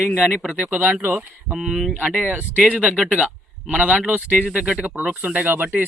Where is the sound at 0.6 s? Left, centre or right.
Right.